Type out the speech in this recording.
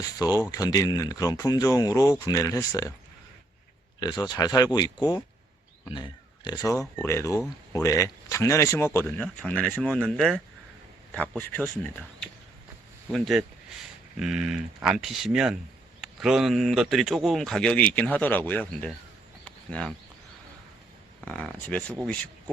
견디는 그런 품종으로 구매를 했어요. 그래서 잘 살고 있고, 네. 그래서 올해 작년에 심었거든요. 작년에 심었는데 다 꽃이 폈습니다. 그리고 이제 안 피시면 그런 것들이 조금 가격이 있긴 하더라고요. 근데 그냥 집에 수국이 쉽고.